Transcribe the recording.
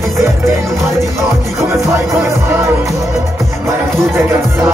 Verde in un mare di occhi, come fai, come fai? Ma erano tutte cazzate.